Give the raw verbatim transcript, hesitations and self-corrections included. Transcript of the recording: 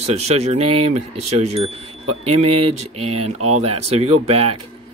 So it shows your name, it shows your image and all that. So if you go back,